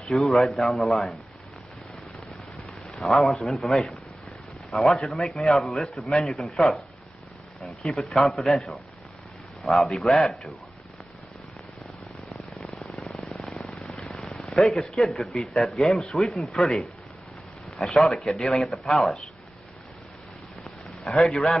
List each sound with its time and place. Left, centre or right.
0.0 s a man's voice: centre
3.1 s a man's voice: centre
3.3 s a man's voice: centre
8.0 s a man's voice: centre
9.8 s a man's voice: centre
13.1 s a sound: centre
13.6 s a sound: centre
14.4 s a man's voice: centre
20.6 s a sound: centre
21.2 s a man's voice: centre